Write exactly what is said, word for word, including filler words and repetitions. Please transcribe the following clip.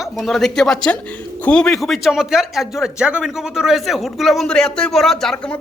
বন্ধুরা দেখতে পাচ্ছেন, খুবই খুবই চমৎকার এক জোড়া জ্যাকোবিন কবুতর রয়েছে। হুটগুলো বন্ধুরা এতই বড়, যার।